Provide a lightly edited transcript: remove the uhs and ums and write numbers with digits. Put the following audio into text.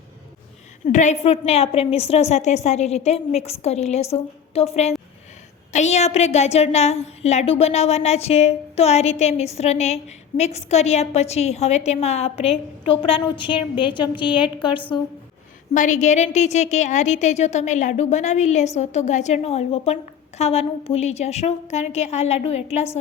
ડ્રાયફ્રૂટને આપણે મિશ્ર સાથે સારી રીતે મિક્સ કરી લેશું. તો ફ્રેન્ડ, અહીંયા આપણે ગાજરના લાડુ બનાવવાના છે. તો આ રીતે મિશ્રને મિક્સ કર્યા પછી હવે તેમાં આપણે ટોપરાનું છીણ 2 ચમચી એડ કરશું. મારી ગેરંટી છે કે આ રીતે જો તમે લાડુ બનાવી લેશો તો ગાજરનો હલવો પણ ખાવાનું ભૂલી જશો, કારણ કે આ લાડુ એટલા